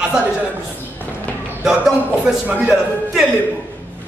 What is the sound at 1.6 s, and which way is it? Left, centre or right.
Speech, centre.